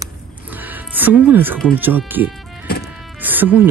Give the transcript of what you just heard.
すごくないですか、このジャーキー。すごいね。